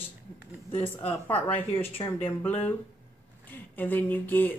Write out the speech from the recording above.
This part right here is trimmed in blue. And then you get